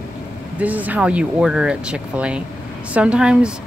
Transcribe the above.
This is how you order at Chick-fil-A. Sometimes